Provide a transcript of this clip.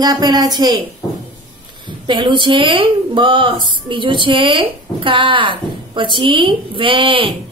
આપેલા છે. પહેલું છે બસ, બીજું છે કાર, પછી વેન.